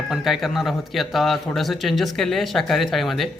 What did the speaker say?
आपण काय करणार आहोत की आता थोडंसं चेंजेस केले आहे शाकाहारी थाळीमध्ये.